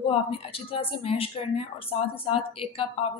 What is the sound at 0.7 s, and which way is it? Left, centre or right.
Speech, left.